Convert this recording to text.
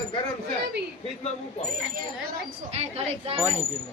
ગરમ છે, ફ્રીજમાં મૂકો. કોની કિલો?